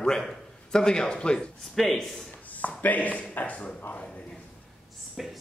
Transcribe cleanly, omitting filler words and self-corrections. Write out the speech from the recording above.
Rape. Something else, please. Space. Space. Excellent. All right, ladies. Space.